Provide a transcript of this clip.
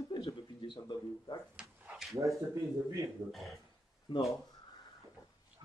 Żeby 50 dobił, tak? 25 zrobiłem dopiero. No.